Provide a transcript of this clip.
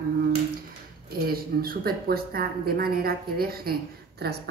superpuesta de manera que deje